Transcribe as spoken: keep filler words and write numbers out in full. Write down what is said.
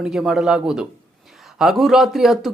ಮೆರವಣಿಗೆ ಮಾಡಲಾಗುವುದು ಹಾಗೂ ರಾತ್ರಿ ಹತ್ತು.